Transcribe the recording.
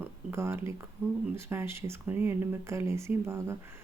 Garlic smash చేసుకొని ఎండుమిరపకాయలు వేసి బాగా.